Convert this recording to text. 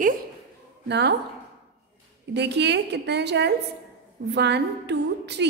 Now देखिए कितने हैं shells, 1 2 3।